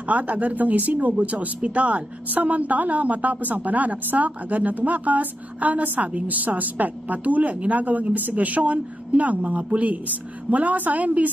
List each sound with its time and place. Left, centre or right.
0.0 s a woman's voice: right